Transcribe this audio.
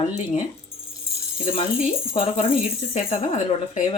மல்லிங்க, இது மல்லி கொர கொரன்னு இடித்து சேர்த்தா தான் அதில் உள்ள ஃப்ளேவர்.